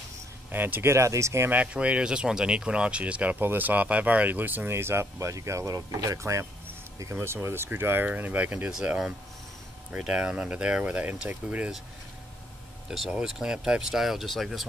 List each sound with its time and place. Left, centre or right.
0.5 s speech: right
0.8 s speech: right
1.5 s speech: centre
8.7 s speech: centre
13.2 s speech: centre